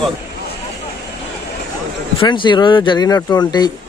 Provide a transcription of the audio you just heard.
friends, ఈరోజు జరిగినటువంటి